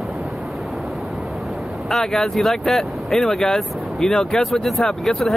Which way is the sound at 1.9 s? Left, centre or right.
Centre.